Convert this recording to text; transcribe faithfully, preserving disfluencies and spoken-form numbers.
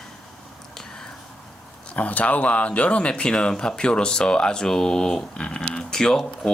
어, 좌우간 여름에 피는 파피오로서 아주 음, 귀엽고.